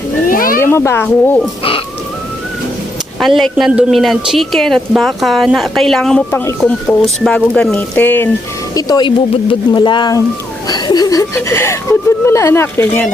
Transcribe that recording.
Yan, hindi mabaho. Unlike ng dumi ng chicken at baka na kailangan mo pang i-compose bago gamitin. Ito, ibubudbud mo lang. Budbud mo na, anak. Ganyan.